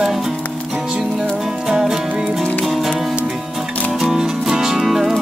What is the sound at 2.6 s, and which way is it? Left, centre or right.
Music, centre.